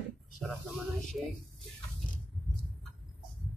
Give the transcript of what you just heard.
Sarap naman ang shake.